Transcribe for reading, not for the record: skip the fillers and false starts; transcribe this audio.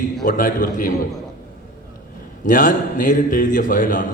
വാർഡനായിട്ട് work ചെയ്യുമ്പോൾ ഞാൻ നേരിട്ട് എഴുതിയ ഫയലാണ്.